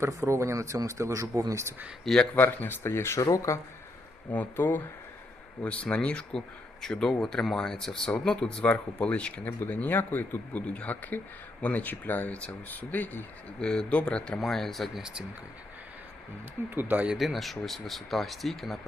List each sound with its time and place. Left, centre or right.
0.0 s speech: right
2.3 s speech: left
4.3 s speech: left
9.5 s speech: left; by 15.0 s centre
16.6 s speech: right
17.1 s speech: centre